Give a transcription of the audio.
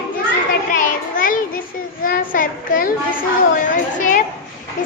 This is the triangle, this is the circle, this is oval shape.